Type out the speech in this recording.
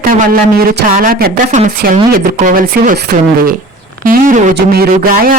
వల్ల మీరు చాలా పెద్ద సమస్యలను ఎదుర్కోవలసి వస్తుంది. ఈ రోజు మీరు గాయాలు.